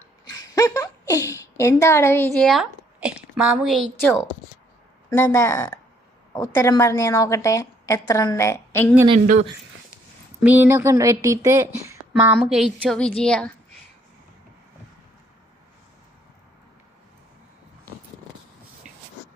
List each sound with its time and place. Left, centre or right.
0.3 s a woman's voice: centre
5.1 s a woman's voice: centre
9.0 s speech: right
10.4 s speech: centre